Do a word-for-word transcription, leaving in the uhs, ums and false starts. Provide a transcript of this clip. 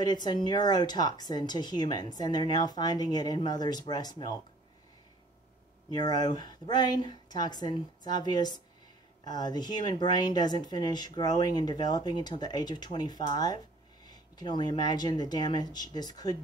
But it's a neurotoxin to humans, and they're now finding it in mother's breast milk. Neuro, the brain, toxin, it's obvious. Uh, the human brain doesn't finish growing and developing until the age of twenty-five. You can only imagine the damage this could